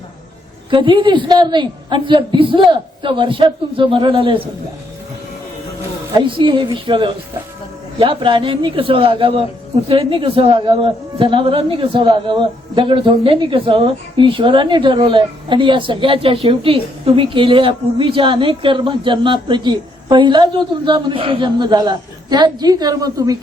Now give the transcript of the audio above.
कधी दिसणार नाही आणि जर दिसलं तर वर्षात तुमचं मरण आलंय समजा. ऐसी हे विश्वव्यवस्था. या प्राण्यांनी कसं वागावं, कुत्र्यांनी कसं वागावं, जनावरांनी कसं वागावं, दगडधोंड्यांनी कसं वागावं, ईश्वरांनी ठरवलंय. आणि या सगळ्याच्या शेवटी तुम्ही केलेल्या पूर्वीच्या अनेक कर्म जन्मापैकी पहिला जो तुमचा मनुष्य जन्म झाला, त्यात जी कर्म तुम्ही.